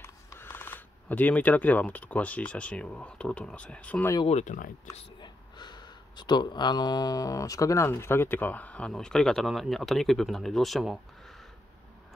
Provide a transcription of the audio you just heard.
DM いただければもうちょっと詳しい写真を撮ろうと思いますね。そんな汚れてないですね。ちょっと、日陰っていうか、光が当たりにくい部分なんで、どうしても、